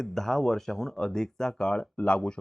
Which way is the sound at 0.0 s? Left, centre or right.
Centre.